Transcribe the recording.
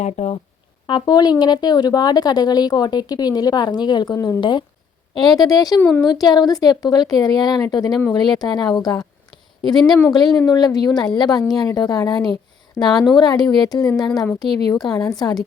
കേട്ടോ. അപ്പോൾ ഇങ്ങനത്തെ ഒരുപാട് കഥകൾ ഈ കോട്ടയ്ക്ക് പിന്നിൽ പറഞ്ഞു കേൾക്കുന്നുണ്ട്. ഏകദേശം 360 സ്റ്റെപ്പുകൾ കയറിയാലാണ് കേട്ടോ ഇതിന്റെ മുകളിലെത്താനാവുക. ഇതിന്റെ മുകളിൽ നിന്നുള്ള വ്യൂ നല്ല ഭംഗിയാണ് കേട്ടോ കാണാൻ. 400 അടി ഉയരത്തിൽ നിന്നാണ് നമുക്ക് ഈ വ്യൂ കാണാൻ സാധിക്കുക.